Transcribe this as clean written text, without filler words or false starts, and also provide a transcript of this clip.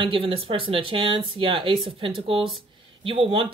Giving this person a chance. Yeah, Ace of Pentacles. You will want